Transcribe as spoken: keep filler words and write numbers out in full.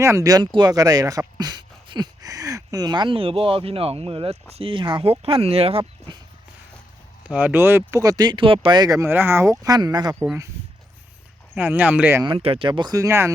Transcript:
งานเดือนกว่าก็ได้ละครับ มือมันมือบ่พี่น้องมือละสี่ห้าหกพันนี่แหละครับ ถ้าโดยปกติทั่วไปก็มือละห้าหกพันนะครับผม งานยามแล้งมันก็จะบ่คืองาน